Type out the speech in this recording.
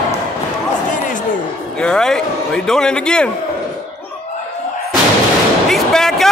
That's Diddy's move. You all right? Well, he's doing it again. He's back up.